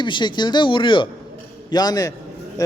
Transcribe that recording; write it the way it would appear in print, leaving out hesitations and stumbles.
Bir şekilde vuruyor. Yani.